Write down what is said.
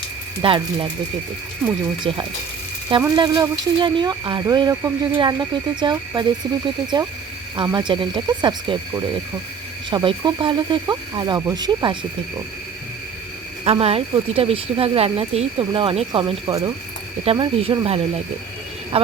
দারুণ লাগবে খেতে, খুব মুচমুচে হয়। কেমন লাগলো অবশ্যই জানিও। আরও এরকম যদি রান্না পেতে চাও বা রেসিপি পেতে চাও, আমার চ্যানেলটাকে সাবস্ক্রাইব করে রেখো। সবাই খুব ভালো থেকো আর অবশ্যই পাশে থেকো। আমার প্রতিটা বেশিরভাগ রান্নাতেই তোমরা অনেক কমেন্ট করো, এটা আমার ভীষণ ভালো লাগে। আবার।